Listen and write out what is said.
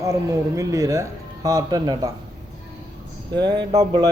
600 മില്ലിയുടെ heart തന്നെ കേട്ടോ. ഇത് ഡബിൾ.